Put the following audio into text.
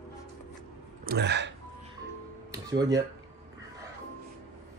Сегодня.